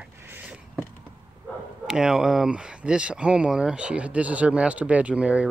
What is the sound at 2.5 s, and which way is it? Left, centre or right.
Speech, right.